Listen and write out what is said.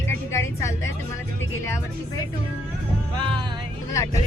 एका ठिकाणी चाललोय, तुम्हाला तिथे गेल्यावरती भेटू. बाय. तुम्हाला आठवली.